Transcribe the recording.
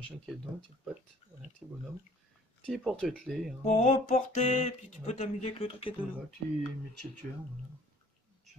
Machin qui est dedans, petite patte, voilà, petit bonhomme. Petit porte-clés. Hein. Pour reporter, puis tu peux t'amuser avec le truc et dedans. Voilà, petit métier, voilà.